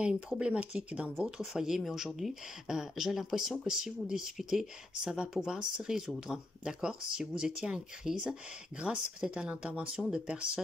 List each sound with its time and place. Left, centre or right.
0.0 s speech: centre
1.2 s speech: centre
9.9 s speech: centre